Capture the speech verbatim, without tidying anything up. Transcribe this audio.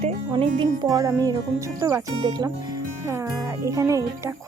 অনেক দিন পর আমি এরকম ছোট্ট বাছুর দেখলাম। এখানে এটা।